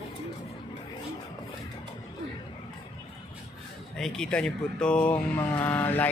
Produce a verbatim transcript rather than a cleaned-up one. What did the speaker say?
Nakikita niyo po itong mga light.